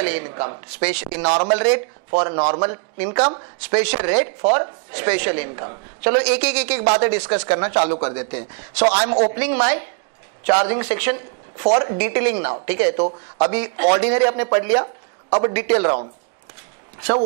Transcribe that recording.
Income, special normal rate for normal income, special rate for special income. चलो एक एक एक एक बातें डिस्कस करना चालू कर देते हैं। So I am opening my charging section for detailing now, ठीक है। तो अभी ऑर्डिनरी आपने पढ़ लिया, अब डिटेल राउंड। सो।